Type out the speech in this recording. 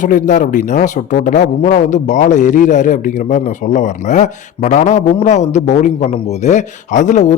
சொல்லியிருந்தார் அப்படின்னா, ஸோ டோட்டலாக பும்ரா வந்து பாலை எறிகிறாரு அப்படிங்கிற மாதிரி நான் சொல்ல வரல. பட் ஆனால் பும்ரா வந்து பவுலிங் பண்ணும்போது அதில் ஒரு